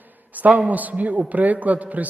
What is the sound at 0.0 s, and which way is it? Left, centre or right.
A man's voice, right.